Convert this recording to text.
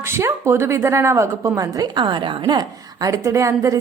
ഭക്ഷ്യ പൊതുവിതരണ വകുപ്പ് മന്ത്രി ആരാണ്? അടുത്തിടെ അന്തരിച്ച